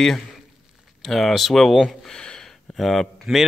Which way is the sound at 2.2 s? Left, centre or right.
Centre.